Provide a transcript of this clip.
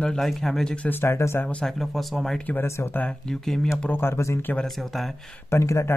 Like haemorrhagic cystitis है वो cyclophosphamide की वजह से होता है, ल्यूकेमिया प्रोकार्बाजीन की वजह से होता है, पेनक्रियाटाइटिस।